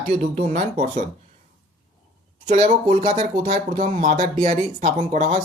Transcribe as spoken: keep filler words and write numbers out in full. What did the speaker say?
জাতীয় দুগ্ধ উন্নয়ন পর্ষদ। চলে যাবো, কলকাতার কোথায় প্রথম মাদার ডেয়ারি স্থাপন করা হয়?